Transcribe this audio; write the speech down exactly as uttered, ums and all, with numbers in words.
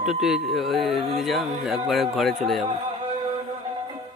তো তুই ওই- এদিকে যা, আমি একবারে ঘরে চলে যাবো।